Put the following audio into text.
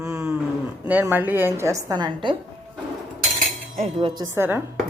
నేను మళ్ళీ ఏం చేస్తానంటే, ఇది వచ్చేసారా.